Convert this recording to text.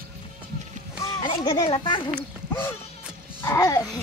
अरे गधे लता।